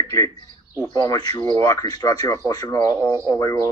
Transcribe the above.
Rekli u pomoć u ovakvim situacijama, posebno u